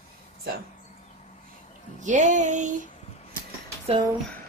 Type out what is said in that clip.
So, yay! So,